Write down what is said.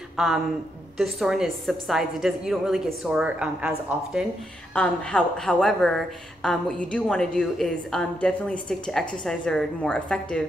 The soreness subsides. You don't really get sore as often. However, what you do want to do is definitely stick to exercise that are more effective.